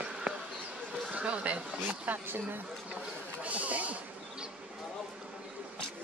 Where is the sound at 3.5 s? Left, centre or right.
Right.